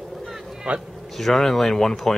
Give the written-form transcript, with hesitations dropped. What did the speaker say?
What? She's running in lane 1.